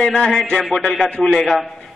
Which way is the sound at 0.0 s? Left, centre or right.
Centre.